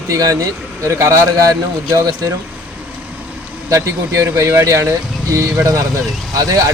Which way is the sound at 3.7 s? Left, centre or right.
Right.